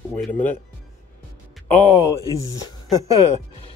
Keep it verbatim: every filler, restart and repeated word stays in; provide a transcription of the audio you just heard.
Wait a minute. Oh, is...